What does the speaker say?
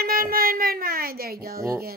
Mine, mine, mine, mine. There you go.